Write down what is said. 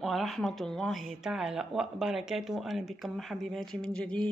ورحمة الله تعالى وبركاته. أهلا بكم حبيباتي من جديد.